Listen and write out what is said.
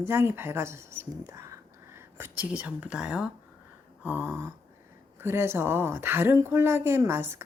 굉장히 밝아졌었습니다. 붙이기 전보다요. 그래서 다른 콜라겐 마스크.